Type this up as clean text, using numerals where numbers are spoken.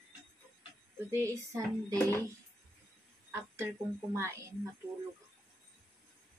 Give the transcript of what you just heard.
Today is Sunday. After kong kumain, matulog ako.